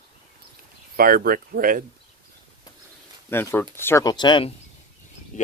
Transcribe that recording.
Firebrick Red. Then for Circle 10, you